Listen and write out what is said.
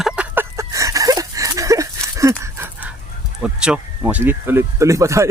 8. O sige, tuloy, tuloy pa tayo.